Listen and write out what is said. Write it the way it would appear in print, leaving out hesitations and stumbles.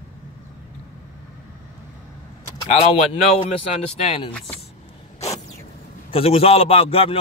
I don't want no misunderstandings. Because it was all about Governor.